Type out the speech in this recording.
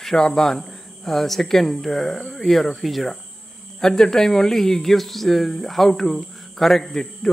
Sha'ban, second year of Hijrah. At the time only he gives how to correct it.